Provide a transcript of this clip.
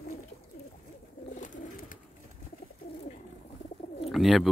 Nie był.